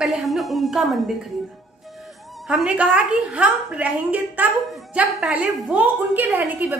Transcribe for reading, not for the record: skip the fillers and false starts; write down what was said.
पहले हमने उनका मंदिर खरीदा। हमने कहा कि हम रहेंगे तब जब पहले वो उनके रहने की।